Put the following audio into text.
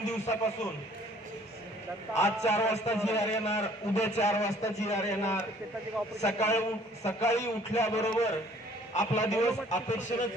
दिवसापासून आज 4 वाजता GR येणार, उद्या 4 वाजता GR येणार. सकाळी उठल्याबरोबर आपला दिवस अपेक्षेनं.